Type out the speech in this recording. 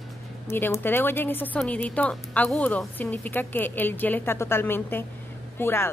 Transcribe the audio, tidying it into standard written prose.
Miren, ustedes oyen ese sonidito agudo, significa que el gel está totalmente curado.